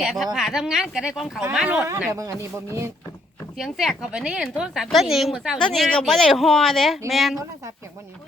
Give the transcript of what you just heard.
ผ่าทำงานก็ได้กองเขามาโลดนะ แต่บางอันนี้บ่มี เสียงแทรกเข้าไปในโทรศัพท์ ตอนนี้ มื้อเช้า ตอนนี้ก็บ่ได้ห่อเด้แม่น โทรศัพท์เปียกบ่นี่